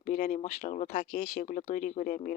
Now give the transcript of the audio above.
বিরিয়ানি মশলাগুলো থাকে সেগুলো তৈরি করে আমি।